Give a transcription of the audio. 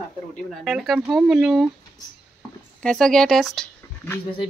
रोटी बनाने। Welcome home Munu, कैसा गया टेस्ट? 20 में से।